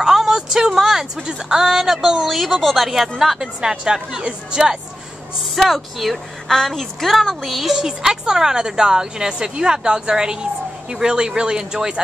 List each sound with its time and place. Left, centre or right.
0.0 s a sound: centre
1.2 s a woman's voice: centre
5.6 s a woman's voice: centre